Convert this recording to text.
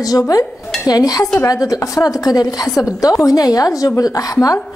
الجبن يعني حسب عدد الافراد وكذلك حسب الذوق. وهنايا الجبن الأحمر.